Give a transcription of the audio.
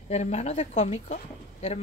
Hermano de cómico.